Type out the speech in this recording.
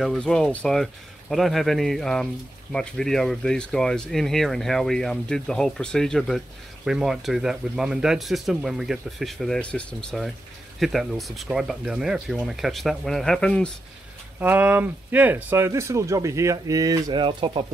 As well. So I don't have any much video of these guys in here and how we did the whole procedure, but we might do that with mum and dad's system when we get the fish for their system. So hit that little subscribe button down there if you want to catch that when it happens. Yeah, so this little jobby here is our top-up.